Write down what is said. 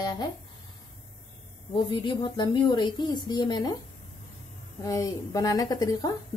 है। वो वीडियो बहुत लंबी हो रही थी, इसलिए मैंने बनाने का तरीका।